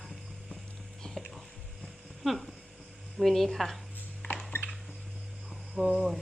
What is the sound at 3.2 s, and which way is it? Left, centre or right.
Speech, centre.